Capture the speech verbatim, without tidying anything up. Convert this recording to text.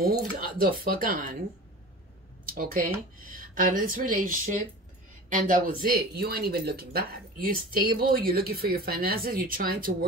Moved the fuck on, okay, out of this relationship, and that was it. You ain't even looking back. You're stable. You're looking for your finances. You're trying to work.